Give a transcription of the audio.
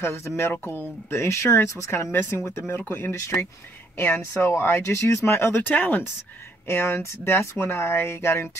Because the insurance was kind of messing with the medical industry. And so I just used my other talents. And that's when I got into